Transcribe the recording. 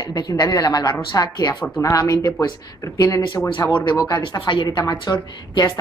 El vecindario de la Malvarrosa, que afortunadamente pues tienen ese buen sabor de boca de esta fallereta mayor que ha estado.